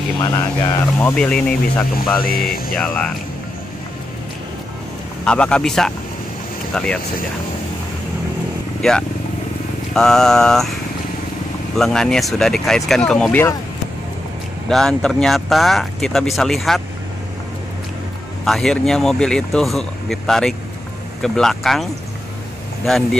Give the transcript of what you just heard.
Gimana agar mobil ini bisa kembali jalan? Apakah bisa? Kita lihat saja. Ya, lengannya sudah dikaitkan ke mobil. Dan ternyata kita bisa lihat akhirnya mobil itu ditarik ke belakang dan dia.